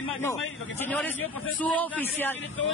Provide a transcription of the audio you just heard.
No, señores, su oficial.